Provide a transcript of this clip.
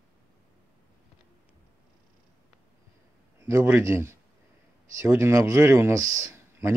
Добрый день. Сегодня на обзоре у нас монета.